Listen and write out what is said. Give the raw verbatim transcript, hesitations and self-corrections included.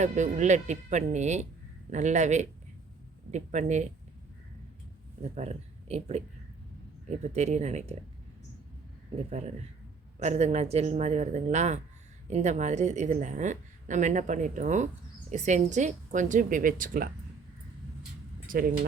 இப்படி உள்ளே டிப் பண்ணி நல்லாவே டிப் பண்ணி இந்த பாருங்கள், இப்படி இப்போ தெரியும் நினைக்கிறேன். இங்கே பாருங்கள், வருதுங்களா? ஜெல் மாதிரி வருதுங்களா? இந்த மாதிரி இதில் நம்ம என்ன பண்ணிட்டோம், செஞ்சு கொஞ்சம் இப்படி வச்சுக்கலாம். சரிங்களா?